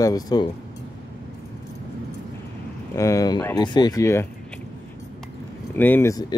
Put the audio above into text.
I was told. They say if your name is